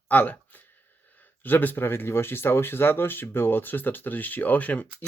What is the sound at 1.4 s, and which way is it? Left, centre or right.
Speech, left.